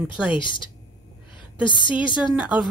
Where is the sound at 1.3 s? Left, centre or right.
Centre.